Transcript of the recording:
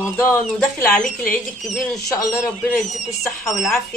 رمضان وداخل عليك العيد الكبير ان شاء الله ربنا يديكم الصحة والعافية.